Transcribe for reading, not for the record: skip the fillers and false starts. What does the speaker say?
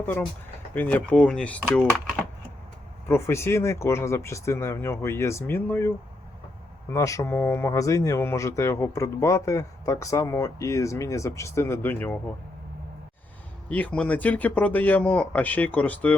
Він є повністю професійний, кожна запчастина в нього є змінною. В нашому магазині ви можете його придбати, так само і змінні запчастини до нього. Їх ми не тільки продаємо, а ще й користуємося.